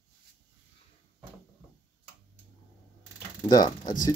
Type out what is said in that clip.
Да, отсечь.